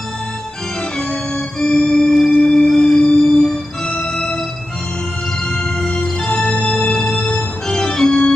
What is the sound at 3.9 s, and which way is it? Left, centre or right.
Organ, left.